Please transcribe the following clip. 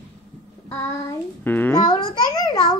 और राहुल होता है ना, राहुल।